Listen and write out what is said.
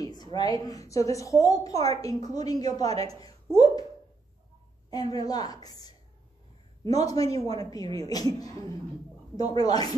Right? So this whole part, including your buttocks, whoop, and relax. Not when you want to pee, really. Don't relax.